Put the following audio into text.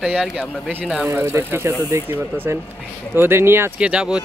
আর কি, আমরা বেশি না, আমরা ওদের টি-শার্ট তো দেখতে পাচ্ছেন। তো ওদের নিয়ে আজকে যাব।